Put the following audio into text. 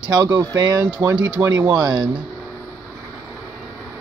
Talgo Fan 2021.